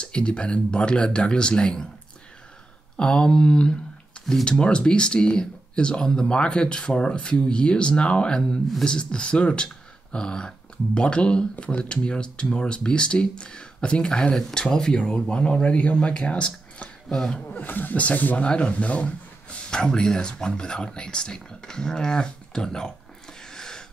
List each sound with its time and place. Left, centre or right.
0.0 s speech: centre
3.0 s speech: centre
17.1 s speech: centre
17.4 s speech: left
18.5 s speech: left
23.4 s a sound: centre